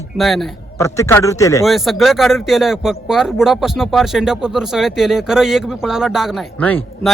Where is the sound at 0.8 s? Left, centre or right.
Centre.